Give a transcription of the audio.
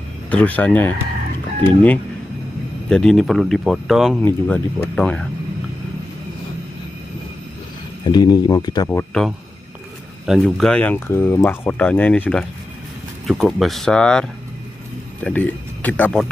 Terusannya ya, seperti ini. Jadi ini perlu dipotong, ini juga dipotong ya. Jadi ini mau kita potong. Dan juga yang ke mahkotanya ini sudah cukup besar. Jadi kita potong.